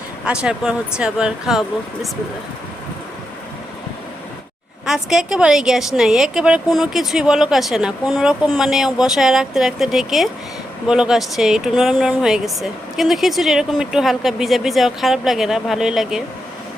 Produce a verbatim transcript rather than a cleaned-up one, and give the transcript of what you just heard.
আসার পর হচ্ছে আবার খাওয়াবো। বিসমিল্লাহ। আজকে একেবারেই গ্যাস নাই, একেবারে কোনো কিছুই বলক আসে না, কোনো রকম মানে বসায় রাখতে রাখতে ঢেকে বলক আসছে, একটু নরম নরম হয়ে গেছে। কিন্তু খিচুড়ি এরকম একটু হালকা ভিজা ভিজাও খারাপ লাগে না, ভালোই লাগে।